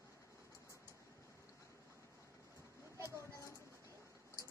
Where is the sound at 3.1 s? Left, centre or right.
Left.